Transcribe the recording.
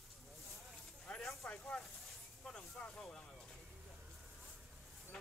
来200块，阁200块有人来无？